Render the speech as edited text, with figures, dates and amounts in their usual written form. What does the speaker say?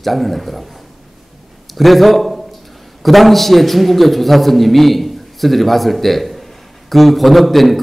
잘라냈더라고. 그래서 그 당시에 중국의 조사 스님이 스들이 봤을 때 그 번역된.